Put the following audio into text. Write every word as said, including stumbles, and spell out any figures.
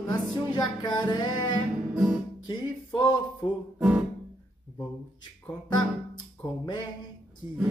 Nasce um jacaré, que fofo. Vou te contar como é que